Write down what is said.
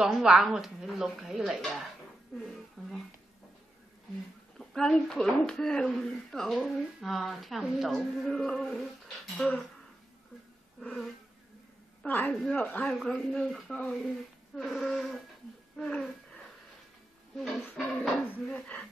講話，我同你錄起嚟啊，好冇？根本聽唔到。啊，聽唔到。大約係咁樣講。